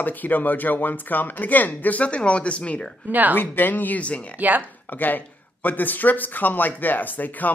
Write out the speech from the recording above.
The KetoMojo ones come. And again, there's nothing wrong with this meter. No. We've been using it. Yep. Okay. But the strips come like this. They come